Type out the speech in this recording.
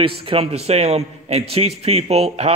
To come to Salem and teach people how.